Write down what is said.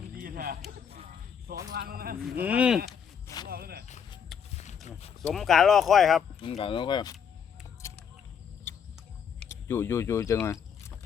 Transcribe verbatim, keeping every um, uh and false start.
อืม สมการรอคอยครับ มันกันแล้วค่อย จุจุจุจังเลย